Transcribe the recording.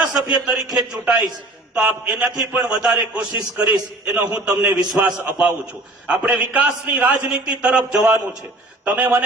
ધારાસભ્ય તરીકે ચૂંટાઈશ તો આપ એનાથી પણ વધારે કોશિશ કરીશ, એનો હું તમને વિશ્વાસ અપાવું છું. આપણે વિકાસની રાજનીતિ તરફ જવાનું છે. તમે મને